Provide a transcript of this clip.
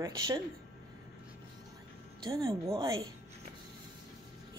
Direction. I don't know why.